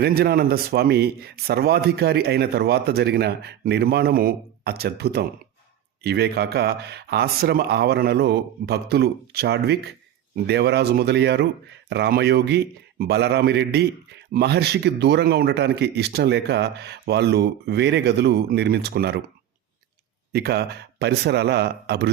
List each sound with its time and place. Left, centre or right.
0.0 s speech: right
20.3 s speech: right